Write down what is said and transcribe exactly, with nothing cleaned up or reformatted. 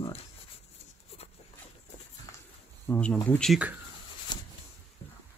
Można bucik.